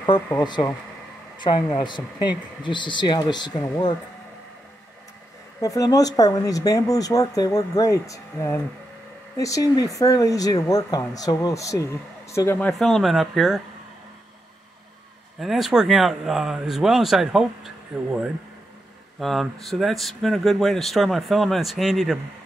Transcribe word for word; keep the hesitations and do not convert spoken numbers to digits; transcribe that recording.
Purple, so I'm trying uh, some pink just to see how this is gonna work. But for the most part, when these bamboos work, they work great, and they seem to be fairly easy to work on, so we'll see. Still got my filament up here, and that's working out uh, as well as I'd hoped it would. Um, so that's been a good way to store my filament. It's handy to